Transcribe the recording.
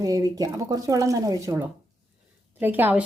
വേവിക്കുക. അപ്പോൾ കുറച്ച് വെള്ളം തന്നെ ഒഴിച്ചോളൂ. ഇതിലേക്ക് ആവശ്യം.